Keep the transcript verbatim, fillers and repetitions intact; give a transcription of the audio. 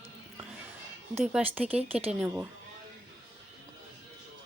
দুই পাশ থেকেই কেটে নেব।